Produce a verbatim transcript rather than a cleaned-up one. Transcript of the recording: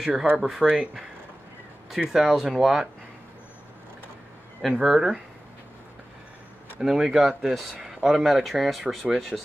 Your Harbor Freight two thousand watt inverter, and then we got this automatic transfer switch. This